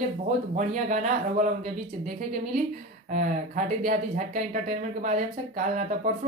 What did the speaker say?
बहुत बढ़िया गाना रउआ लोगन के बीच देखे के मिली खाटी देहाती झटका इंटरटेनमेंट के माध्यम से काल ना तो परसों।